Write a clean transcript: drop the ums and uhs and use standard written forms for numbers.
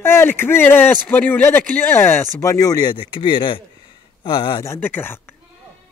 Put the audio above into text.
الكبير اسبانيولي هذاك اللي اسبانيولي هذاك كبير. عندك الحق.